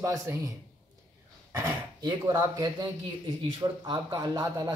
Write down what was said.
बात सही है। एक और आप कहते हैं कि ईश्वर आपका अल्लाह ताला।